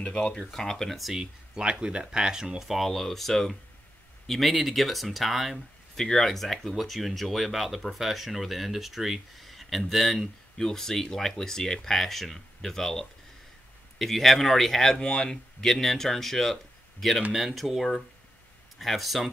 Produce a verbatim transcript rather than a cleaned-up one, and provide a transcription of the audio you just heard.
Develop your competency, likely that passion will follow. So you may need to give it some time, figure out exactly what you enjoy about the profession or the industry, and then you'll see likely see a passion develop. If you haven't already had one, get an internship, get a mentor, have some